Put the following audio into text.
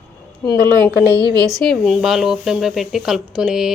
ఇందులో ఇంకా నెయ్యి వేసి బాగా లో ఫ్లేమ్లో పెట్టి కలుపుతూనే.